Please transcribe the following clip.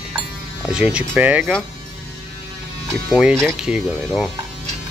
A gente pega e põe ele aqui, galera, ó.